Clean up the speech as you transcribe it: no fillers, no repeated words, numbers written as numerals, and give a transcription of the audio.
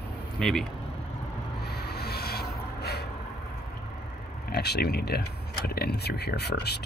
Maybe. Actually, we need to put it in through here first.